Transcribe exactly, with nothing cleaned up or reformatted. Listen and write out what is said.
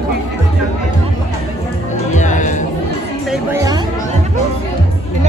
Ayan. Sa iba yan?